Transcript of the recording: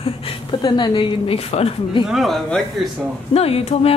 But then I knew you'd make fun of me. No, I like your song. No, you told me I